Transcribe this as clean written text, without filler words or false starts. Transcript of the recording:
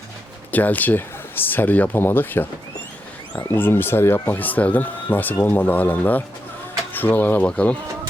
Gerçi seri yapamadık ya. Yani uzun bir seri yapmak isterdim. Nasip olmadı halen daha. Şuralara bakalım.